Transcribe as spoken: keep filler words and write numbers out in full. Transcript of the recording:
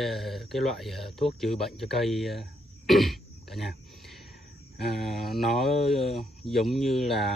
Cái loại thuốc trừ bệnh cho cây cả nhà, à, nó giống như là.